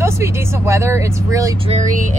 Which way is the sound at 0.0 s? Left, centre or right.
Centre.